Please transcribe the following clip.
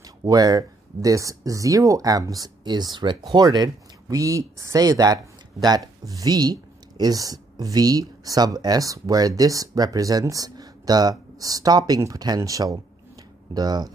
Where this 0 amps is recorded, we say that V is V sub S, where this represents the stopping potential, the